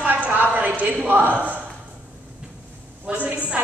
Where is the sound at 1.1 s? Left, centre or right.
Right.